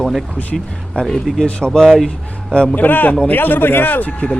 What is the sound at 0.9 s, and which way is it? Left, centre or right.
Speech, left.